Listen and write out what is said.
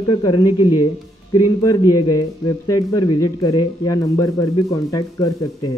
करने के लिए स्क्रीन पर दिए गए वेबसाइट पर विजिट करें या नंबर पर भी कांटेक्ट कर सकते हैं।